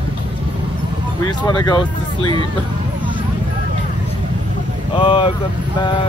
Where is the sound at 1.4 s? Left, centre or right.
Centre.